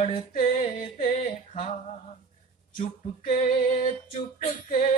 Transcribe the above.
पढ़ते देखा, चुपके चुपके।